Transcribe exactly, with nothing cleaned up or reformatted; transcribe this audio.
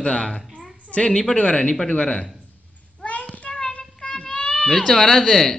சரி, நீ பாட்டுக்கு வர, நீ பாட்டுக்கு வர. வெளிச்சம் வராது.